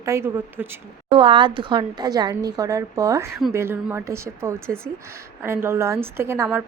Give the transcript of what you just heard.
দূরত্ব ছিল। তো আধ ঘন্টা জার্নি করার পর বেলুড় মঠ এসে পৌঁছেছি। মানে লঞ্চ থেকে নামার।